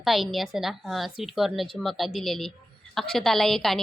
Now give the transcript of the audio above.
ताईंनी असं ना स्वीट कॉर्नरची मका दिलेली अक्षताला एक आणि.